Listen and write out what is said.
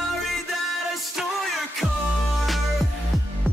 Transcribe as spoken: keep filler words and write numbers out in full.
Sorry that I stole your car.